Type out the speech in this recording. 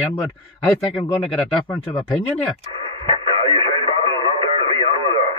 Kenwood. I think I'm going to get a difference of opinion here. Now you said Babylon not there to be on with.